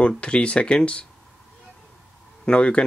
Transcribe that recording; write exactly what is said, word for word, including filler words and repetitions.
For three seconds. Now you can